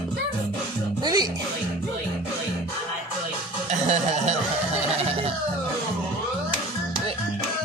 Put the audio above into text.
Dali.